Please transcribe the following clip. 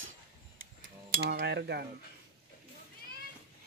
Mga kairgan.